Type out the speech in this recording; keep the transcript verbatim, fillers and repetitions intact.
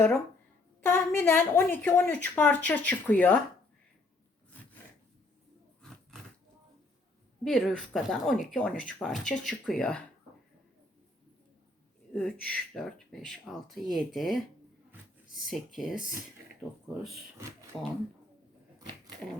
Tahminen on iki on üç parça çıkıyor. Bir yufkadan on iki on üç parça çıkıyor. üç, dört, beş, altı, yedi, sekiz, dokuz, on, on.